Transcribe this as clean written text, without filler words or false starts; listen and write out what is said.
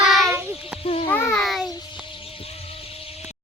Hi.